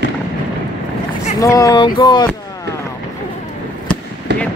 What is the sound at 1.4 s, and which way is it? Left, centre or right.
Speech, centre.